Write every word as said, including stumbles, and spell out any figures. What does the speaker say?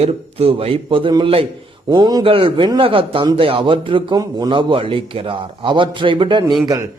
சேர்த்து வைப்பதுமில்லை. உங்கள் விண்ணக தந்தை அவற்றுக்கும் உணவு அளிக்கிறார். அவற்றை விட நீங்கள்.